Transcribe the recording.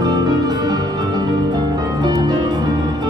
(no speech)